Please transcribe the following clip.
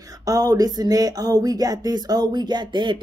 Oh, this and that. Oh, we got this. Oh, we got that.